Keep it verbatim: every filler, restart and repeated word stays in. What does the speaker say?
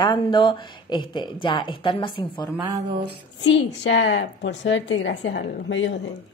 Este, ya están más informados. Sí, ya por suerte, gracias a los medios de